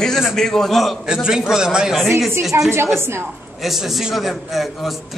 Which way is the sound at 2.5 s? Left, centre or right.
Right.